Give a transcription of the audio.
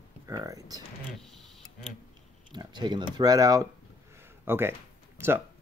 All right. Now, taking the thread out. Okay, so.